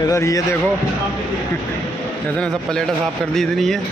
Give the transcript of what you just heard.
इधर ये देखो, इसने सब प्लेटें साफ कर दी इतनी है।